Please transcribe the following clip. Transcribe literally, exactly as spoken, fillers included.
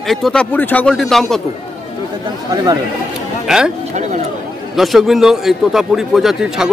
এই তোতাপুরি ছাগলটির দাম কত? হ্যাঁ দর্শকবৃন্দ, এই তোতাপুরি প্রজাতির ছাগল।